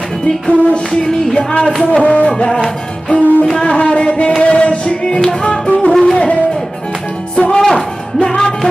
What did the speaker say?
憎しみや憎悪が生まれてしまうね。そうな。